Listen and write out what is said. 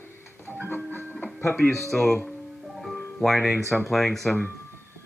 Puppy is still whining, so I'm playing some.